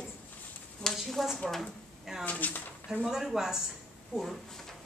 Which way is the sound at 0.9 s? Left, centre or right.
Centre.